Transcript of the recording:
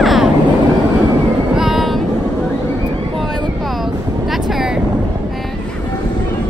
Well, I look bald. That's her. And yeah.